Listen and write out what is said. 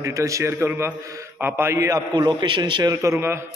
Detail share करूँगा। आप आइए, आपको लोकेशन शेयर करूँगा।